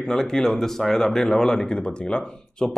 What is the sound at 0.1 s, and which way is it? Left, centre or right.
Speech, centre.